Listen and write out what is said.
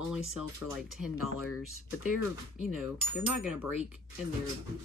Only sell for like $10, but they're, you know, they're not gonna break, and they're